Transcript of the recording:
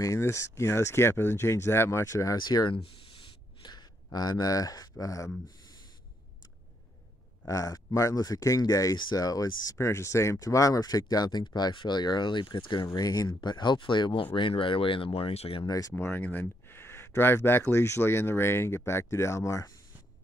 I mean, this, you know, this camp hasn't changed that much. I was here on Martin Luther King Day, so it was pretty much the same. Tomorrow I'm going to take down things probably fairly early because it's going to rain, but hopefully it won't rain right away in the morning, so I can have a nice morning and then drive back leisurely in the rain and get back to Delmar.